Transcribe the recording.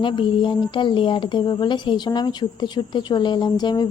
বিরিয়ানিটা লেয়ার দেবে বলে, সেই জন্য আমি ছুটতে ছুটতে চলে এলাম যে আমি।